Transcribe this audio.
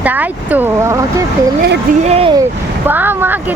তাই তো আমাকে ফেলে দিয়ে পা মাকে।